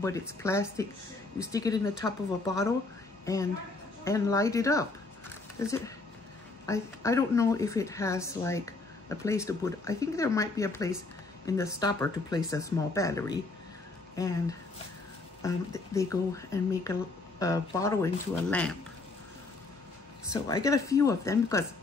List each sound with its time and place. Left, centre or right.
0.2 s a woman's voice: centre
4.0 s a woman's voice: centre
15.4 s a woman's voice: centre
20.2 s a woman's voice: centre